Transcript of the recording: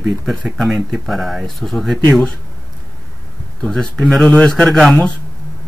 Perfectamente para estos objetivos. Entonces primero lo descargamos.